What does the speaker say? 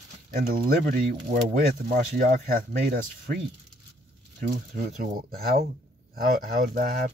And the liberty wherewith Mashiach hath made us free. Through how did that happen?